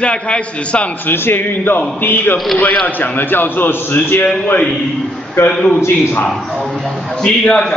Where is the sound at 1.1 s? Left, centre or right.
Left.